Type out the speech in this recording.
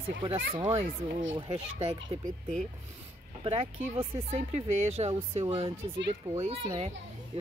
Recordações, o hashtag TPT, para que você sempre veja o seu antes e depois, né?